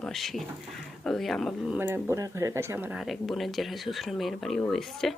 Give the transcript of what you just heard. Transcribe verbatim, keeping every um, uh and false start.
মাসি, ওই আমার মানে বোনের ঘরের কাছে আমার আর এক বোনের জেঠা শ্বশুরের মেয়ের বাড়ি, ও এসছে।